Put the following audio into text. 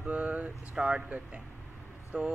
अब स्टार्ट करते हैं। तो।